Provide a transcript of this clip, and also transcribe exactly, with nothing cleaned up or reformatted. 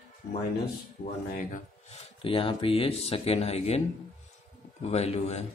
Minus one आएगा। तो यहाँ पे ये second eigen value है।